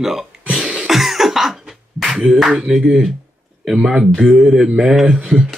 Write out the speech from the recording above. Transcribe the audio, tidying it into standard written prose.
No. Good, nigga. Am I good at math?